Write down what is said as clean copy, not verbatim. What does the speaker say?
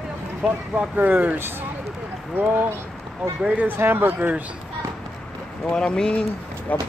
Fuddruckers, world of greatest hamburgers. You know what I mean?